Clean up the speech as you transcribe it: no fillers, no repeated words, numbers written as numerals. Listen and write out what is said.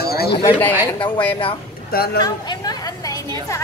Anh lên đây anh đâu có quay em đâu. Tên luôn. Không, em nói anh này nè, sao?